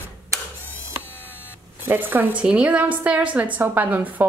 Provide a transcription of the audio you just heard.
Let's continue downstairs. Let's hope I don't fall.